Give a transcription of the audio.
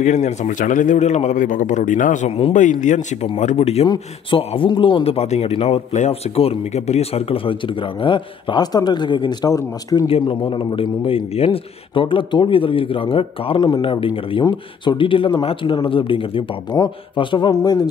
Cricket Indians Tamil channel. இந்த வீடியோவில் நம்ம அதை பற்றி பார்க்க போகிறோம் அப்படின்னா, ஸோ மும்பை இந்தியன்ஸ் இப்போ மறுபடியும் ஸோ அவங்களும் வந்து பார்த்தீங்க அப்படின்னா ஒரு பிளே ஆஃப்ஸுக்கு ஒரு மிகப்பெரிய சர்க்கிளை சந்திச்சிருக்கிறாங்க. ராஜஸ்தான் ராயல்ஸுக்கு அகேன்ஸ்டாக ஒரு மஸ்ட் வின் கேமில் போன நம்மளுடைய மும்பை இந்தியன்ஸ் டோட்டலாக தோல்வி தழுவி இருக்கிறாங்க. காரணம் என்ன அப்படிங்கிறதையும் ஸோ டீட்டெயிலாக அந்த மேட்ச் என்ன நடந்தது அப்படிங்கிறதையும் பார்ப்போம். First of all Mumbai Indians.